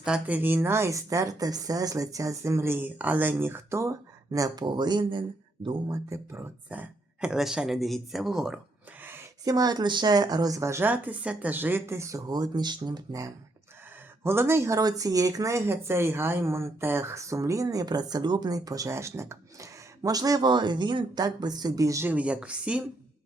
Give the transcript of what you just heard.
Стати війна і стерти все з лиця землі, але ніхто не повинен думати про це. Лише не дивіться вгору. Всі мають лише розважатися та жити сьогоднішнім днем. Головний герой цієї книги – це Гай Монтег, сумлінний працелюбний пожежник. Можливо, він так би собі жив, як всі.